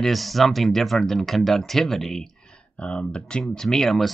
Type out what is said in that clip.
It is something different than conductivity, but to me it almost